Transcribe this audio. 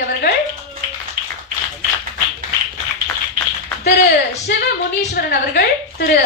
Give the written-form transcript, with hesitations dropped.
அவர்கள், திரு சிவ முனீஸ்வரன் அவர்கள், திரு.